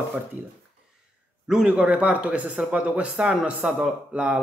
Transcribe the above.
A partita. L'unico reparto che si è salvato quest'anno è stato la